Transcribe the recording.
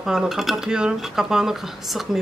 Kapağını kapatıyorum. Kapağını sıkmıyorum.